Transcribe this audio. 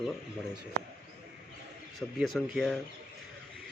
મળે છે. સભ્ય સંખ્યા.